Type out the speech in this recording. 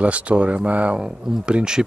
La storia, ma un principio.